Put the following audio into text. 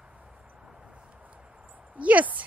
Yes.